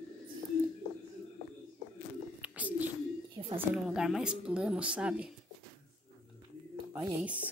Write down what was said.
Ia fazer num lugar mais plano, sabe? Olha isso.